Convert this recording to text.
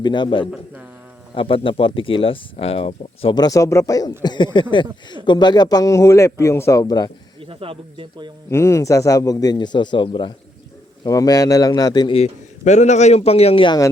Binabad. Apat na 40 kilos? Ah, opo. Sobra-sobra pa yun. Kumbaga panghulip yung sobra. Isasabog din po yung Sasabog din yung sobra. So, mamaya na lang natin meron na kayong pangyangyangan.